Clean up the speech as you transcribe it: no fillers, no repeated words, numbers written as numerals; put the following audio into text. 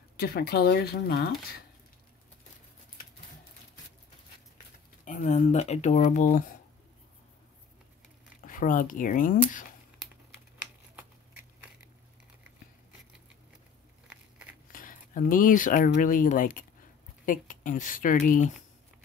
Different colors or not. And then the adorable frog earrings. And these are really like thick and sturdy.